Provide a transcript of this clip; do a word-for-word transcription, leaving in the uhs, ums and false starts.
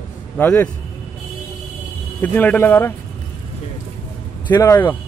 राजेश कितनी लाइटें लगा रहा है? छः लगाएगा।